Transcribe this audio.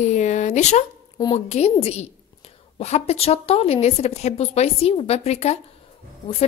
نشا ومجين دقيق وحبة شطة للناس اللي بتحبه spicy، وبابريكا وفلفل.